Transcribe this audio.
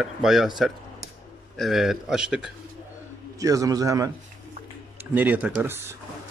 Bayağı sert. Evet, açtık. Cihazımızı hemen nereye takarız?